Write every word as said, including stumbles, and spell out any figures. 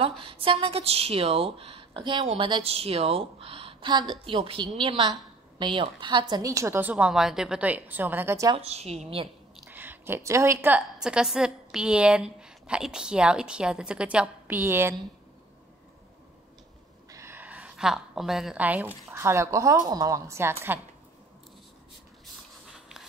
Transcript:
像那个球，OK，我们的球，它的有平面吗？没有，它整粒球都是弯弯的，对不对？所以我们那个叫曲面。OK，最后一个，这个是边，它一条一条的，这个叫边。好，我们来好了过后，我们往下看。